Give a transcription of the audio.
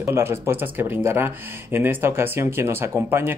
Las respuestas que brindará en esta ocasión quien nos acompaña.